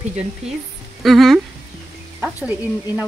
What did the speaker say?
Pigeon peas. Actually, in